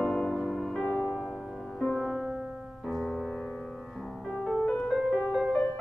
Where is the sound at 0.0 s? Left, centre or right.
Centre.